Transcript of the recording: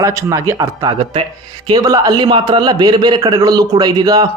ಚೆನ್ನಾಗಿ ಅರ್ಥ ಆಗುತ್ತೆ. ಕೇವಲ ಅಲ್ಲಿ ಮಾತ್ರ ಅಲ್ಲ, ಬೇರೆ ಬೇರೆ ಕಡೆಗಳಲ್ಲೂ ಕೂಡ ಇದೀಗ.